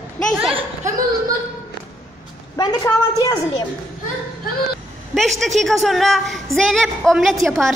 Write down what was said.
Neyse. Hemen. Ben de kahvaltıyı hazırlayayım. 5 dakika sonra Zeynep omlet yapar.